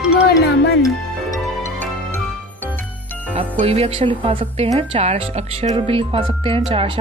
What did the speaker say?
आप कोई भी अक्षर लिखवा सकते हैं, 4 अक्षर भी लिखवा सकते हैं, 4।